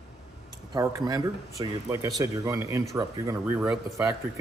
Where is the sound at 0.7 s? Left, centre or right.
Centre.